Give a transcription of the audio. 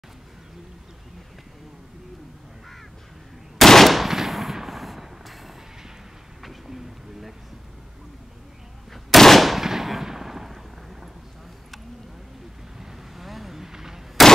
Relax.